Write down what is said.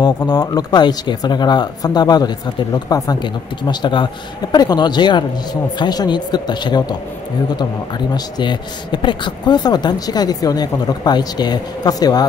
この 6%1 系、それからサンダーバードで使っている 6%3 系乗ってきましたが、やっぱりこの JR 西日本最初に作った車両ということもありまして、やっぱりかっこよさは段違いですよね、この 6%1 系。かつては